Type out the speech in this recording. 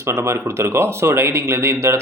பண்ணுற மாதிரி கொடுத்துருக்கோம். ஸோ டைனிங்லேருந்து இந்த இடத்துல.